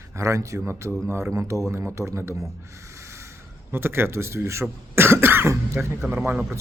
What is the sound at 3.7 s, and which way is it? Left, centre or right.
A man's voice, right.